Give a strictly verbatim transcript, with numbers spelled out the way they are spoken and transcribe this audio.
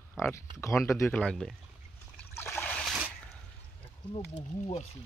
আর ঘন্টা দুয়েক লাগবে। এখনো বহু আছে।